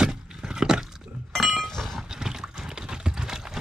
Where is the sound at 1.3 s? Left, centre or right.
Centre.